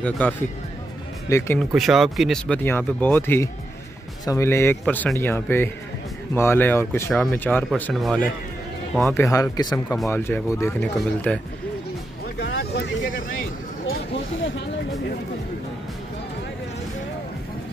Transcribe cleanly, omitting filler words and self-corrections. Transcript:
काफ़ी, लेकिन खुशाब की निस्बत यहाँ पे बहुत ही समझ लें 1% यहाँ पे माल है और खुशाब में 4% माल है। वहाँ पे हर किस्म का माल जो है वो देखने को मिलता है।